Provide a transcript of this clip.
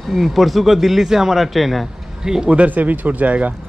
परसों को दिल्ली से हमारा ट्रेन है, उधर से भी छूट जाएगा।